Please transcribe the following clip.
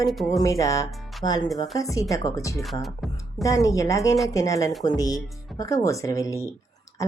పువ్వు మీద వాలింది ఒక సీతాకోక చిలుక. దాన్ని ఎలాగైనా తినాలనుకుంది ఒక ఊసరవెల్లి.